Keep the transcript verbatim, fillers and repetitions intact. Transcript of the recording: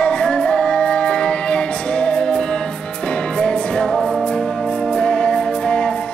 Hurt you too. There's nowhere left.